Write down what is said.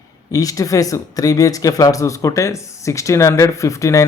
East face 3 BHK flats చూసుకుంటే 1659.